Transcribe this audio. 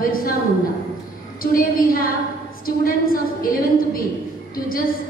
Birsa Munda. Today we have students of 11th B to just